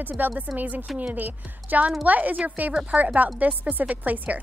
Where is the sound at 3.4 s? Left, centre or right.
Right.